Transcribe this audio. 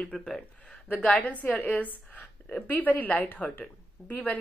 Prepared. The guidance here is be very light-hearted. Be very